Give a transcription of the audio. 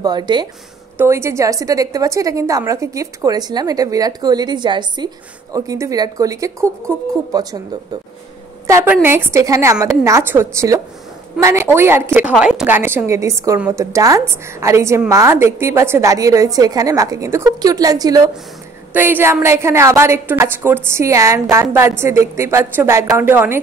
Birthday. তো এই যে জার্সিটা দেখতে পাচ্ছি, এটা কিন্তু আমরা ওকে গিফট করেছিলাম। এটা বিরাট কোহলিরই জার্সি। ও কিন্তু বিরাট কোহলিকে খুব খুব খুব পছন্দ। তারপর নেক্সট এখানে আমাদের নাচ হচ্ছিল, মানে ওই আর কি হয় গানের সঙ্গে ডিস্কোর মতো ডান্স। আর এই যে মা দেখতেই পাচ্ছ দাঁড়িয়ে রয়েছে এখানে, মাকে কিন্তু খুব কিউট লাগছিল। তো এই যে আমরা এখানে আবার একটু নাচ করছি অ্যান্ড গান বাজছে, দেখতেই পাচ্ছ ব্যাকগ্রাউন্ডে অনেক।